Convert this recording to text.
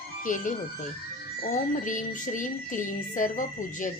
केले होते. ओम ह्रीं श्रीं क्लीं सर्व पूज्य.